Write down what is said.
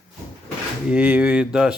І дасть.